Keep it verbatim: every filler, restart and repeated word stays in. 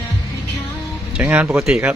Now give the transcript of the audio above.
ใช้งานปกติครับ